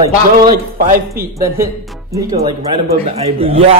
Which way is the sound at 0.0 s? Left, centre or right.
Right.